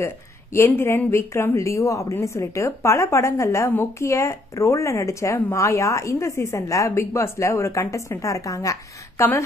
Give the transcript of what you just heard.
Enthiran, Vikram, Leo அப்படின்னு சொல்லிட்டு பல படங்கள்ல முக்கிய ரோல்ல நடிச்ச மாயா இந்த சீசன்ல பிக் பாஸ்ல ஒரு கண்டஸ்டன்டா இருக்காங்க. கமல்.